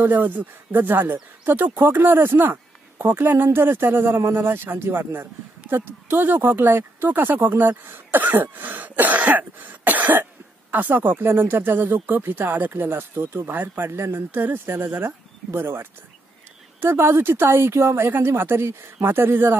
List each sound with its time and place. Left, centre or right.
0.0 s speech: right